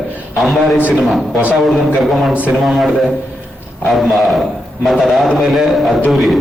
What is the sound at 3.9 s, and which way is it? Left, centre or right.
A man's voice, centre.